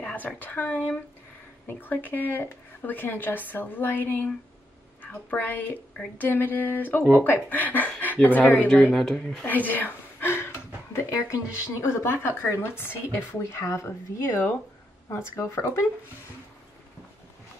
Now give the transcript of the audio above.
It has our time. Let me click it. We can adjust the lighting, how bright or dim it is. Oh, okay. You have a habit of doing that, don't you? I do. The air conditioning. Oh, the blackout curtain. Let's see if we have a view. Let's go for open.